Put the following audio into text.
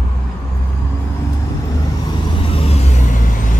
(no speech)